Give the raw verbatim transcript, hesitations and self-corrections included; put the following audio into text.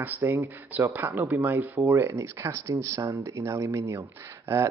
Casting, so a pattern will be made for it, and it's cast in sand in aluminium. Uh,